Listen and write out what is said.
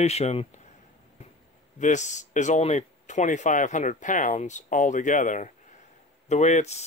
This is only 2,500 pounds altogether. The way it's